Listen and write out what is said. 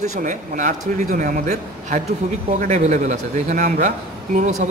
পজিশনে মানে R3 রিজনে আমাদের hydrophobic pocket available আছে, যেখানে আমরা ক্লোরো।